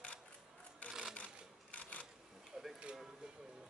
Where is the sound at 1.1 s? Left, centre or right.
Left.